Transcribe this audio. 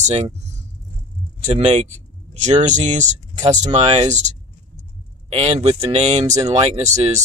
To make jerseys customized and with the names and likenesses.